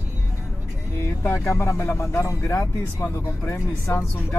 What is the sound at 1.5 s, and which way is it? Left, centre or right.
Speech, left.